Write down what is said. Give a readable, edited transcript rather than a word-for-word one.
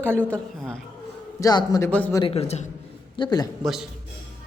खाली उतर. हां, जा आतमध्ये बस बरं इकडे जा. जा पिला, बस.